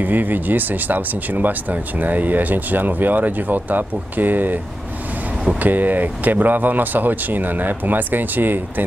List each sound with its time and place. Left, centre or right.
0.0 s speech: right
5.6 s speech: right